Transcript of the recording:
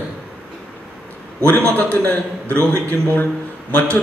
ഒരു മതത്തിനെ ദ്രോഹിക്കുമ്പോൾ മറ്റൊരു